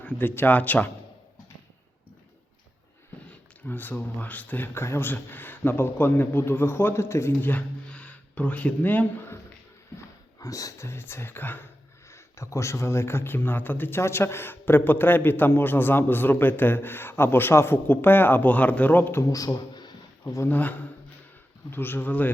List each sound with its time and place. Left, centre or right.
0.0 s speech: left
3.2 s speech: left
7.4 s a sound: left
10.4 s speech: left
12.1 s speech: left
19.3 s speech: left
20.2 s speech: left
20.5 s speech: left